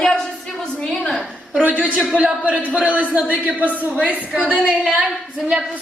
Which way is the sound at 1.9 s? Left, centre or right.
Right.